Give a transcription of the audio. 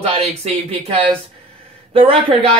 .exe because the record guy